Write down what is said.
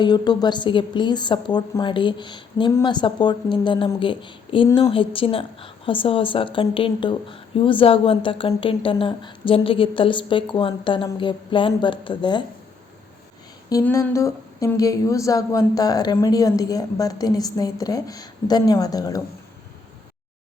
ಯೂಟ್ಯೂಬರ್ಸಿಗೆ please support ಮಾಡಿ. ನಿಮ್ಮ ಸಪೋರ್ಟ್ನಿಂದ ನಮಗೆ ಇನ್ನೂ ಹೆಚ್ಚಿನ ಹೊಸ ಹೊಸ ಕಂಟೆಂಟು, ಯೂಸ್ ಆಗುವಂಥ ಕಂಟೆಂಟನ್ನು ಜನರಿಗೆ ತಲುಪಿಸ್ಬೇಕು ಅಂತ ನಮಗೆ ಪ್ಲ್ಯಾನ್ ಬರ್ತದೆ. ಇನ್ನೊಂದು ನಿಮಗೆ ಯೂಸ್ ಆಗುವಂಥ ರೆಮಿಡಿಯೊಂದಿಗೆ ಬರ್ತೀನಿ ಸ್ನೇಹಿತರೆ. ಧನ್ಯವಾದಗಳು.